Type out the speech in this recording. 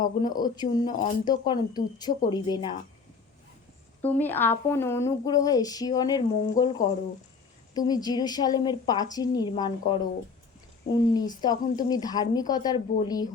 ভগ্ন ও চূর্ণ অন্তঃকরণ তুচ্ছ করিবে না। তুমি আপন অনুগ্রহে সিয়োনের মঙ্গল করো, তুমি যিরূশালেমের প্রাচীর নির্মাণ করো। 19 তখন তুমি ধার্মিকতার বলি,